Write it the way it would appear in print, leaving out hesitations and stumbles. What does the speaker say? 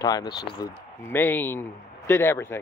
Time. This is the main, did everything.